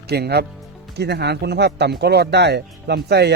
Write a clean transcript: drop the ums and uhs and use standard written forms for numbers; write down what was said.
เก่งครับ กินอาหารคุณภาพต่ำก็รอดได้ลำไส้